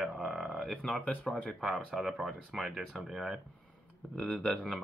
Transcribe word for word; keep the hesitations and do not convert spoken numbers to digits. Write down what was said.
Uh, if not this project, perhaps other projects might do something, right? It doesn't.